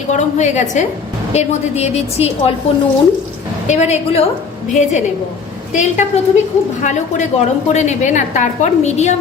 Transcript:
গরম হয়ে গেছে, এর মধ্যে দিয়ে দিচ্ছি অল্প নুন। এবার এগুলো ভেজে নেব। তেলটা প্রথমে খুব ভালো করে গরম করে নেবেন আর তারপর মিডিয়াম